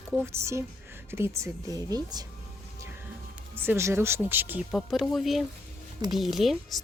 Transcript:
Упаковці 39. Це вже рушнички паперові, білі.